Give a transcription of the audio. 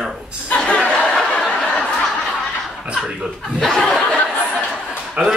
Starbucks. That's pretty good. And then